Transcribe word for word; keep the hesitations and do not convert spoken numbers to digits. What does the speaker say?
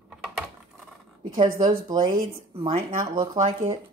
Because those blades might not look like it,